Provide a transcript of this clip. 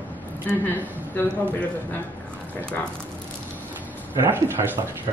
There's a whole bit of it there. Take that. It actually tastes like